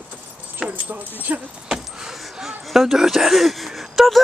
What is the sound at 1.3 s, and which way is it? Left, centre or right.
Speech, right.